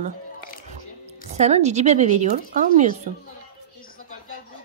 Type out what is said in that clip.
Sana cici bebe veriyorum, almıyorsun.